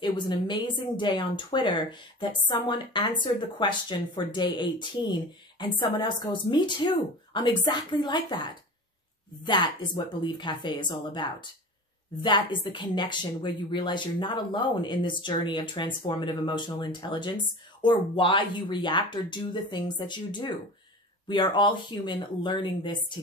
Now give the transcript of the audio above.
It was an amazing day on Twitter that someone answered the question for day 18 and someone else goes, me too. I'm exactly like that. That is what Believe Cafe is all about. That is the connection where you realize you're not alone in this journey of transformative emotional intelligence or why you react or do the things that you do. We are all human learning this together.